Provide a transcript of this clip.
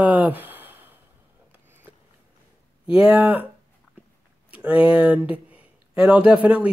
Yeah, and I'll definitely